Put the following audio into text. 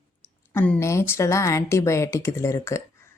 And நேச்சுரலாக antibiotic இதில் இருக்குது.